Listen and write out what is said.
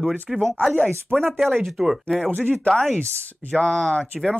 Escrivão. Aliás, põe na tela, editor. Os editais já tiveram